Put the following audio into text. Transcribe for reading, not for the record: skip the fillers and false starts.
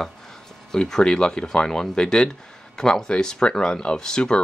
You'll be pretty lucky to find one. They did come out with a sprint run of Super